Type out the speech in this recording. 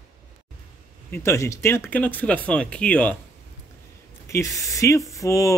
Então, gente, tem uma pequena oscilação aqui, ó, que se for